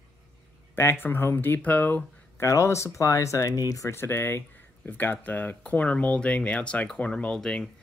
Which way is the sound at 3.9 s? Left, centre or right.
Left.